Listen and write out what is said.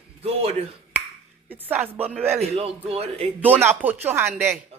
Good. It's sauce burn me belly. It look good. Do not put your hand there.